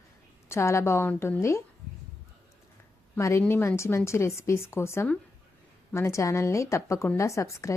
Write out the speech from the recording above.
చాలా బాగుంటుంది. మరిన్ని మంచి మంచి రెసిపీస్ కోసం మన ఛానల్ని తప్పకుండా సబ్స్క్రైబ్.